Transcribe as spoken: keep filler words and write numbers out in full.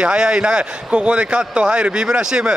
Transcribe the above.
速い長い、ここでカット入るビブナシチーム。